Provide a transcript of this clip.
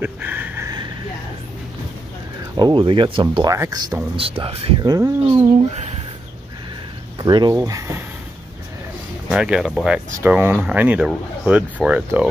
Oh, they got some Blackstone stuff here. Ooh. Griddle. I got a Blackstone. I need a hood for it though.